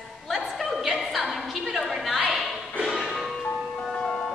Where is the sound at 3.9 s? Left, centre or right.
Centre.